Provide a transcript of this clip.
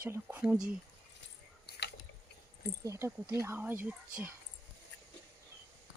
চলো খুঁজি, এদিকে একটা কোথায় আওয়াজ হচ্ছে।